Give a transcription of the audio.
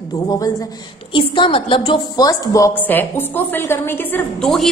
दो वॉवल्स हैं। तो इसका मतलब जो फर्स्ट बॉक्स है उसको फिल करने के सिर्फ दो ही।